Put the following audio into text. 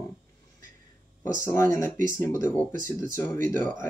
Посилання на пісню буде в описі до цього відео.